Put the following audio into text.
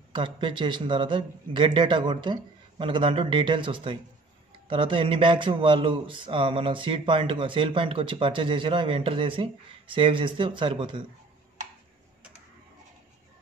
Cut paste చేసిన తర్వాత get data కొడితే మనకు దాంట్లో డీటెయిల్స్ వస్తాయి. తర్వాత ఎన్ని బ్యాగ్స్ వాళ్ళు మన seed point sale పాయింట్కి వచ్చి పర్చేజ్ చేసారో అవి ఎంటర్ చేసి సేవ్ చేస్తే సరిపోతుంది.